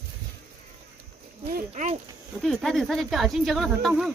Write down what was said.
Tôi thấy từ sao cho ở trên chỗ nó tông.